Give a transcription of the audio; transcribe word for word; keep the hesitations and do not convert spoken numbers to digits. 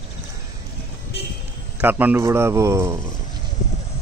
काठमाडौँबाट अब।